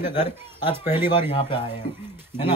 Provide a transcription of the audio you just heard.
का घर आज पहली बार यहाँ पे आए हैं, है ना।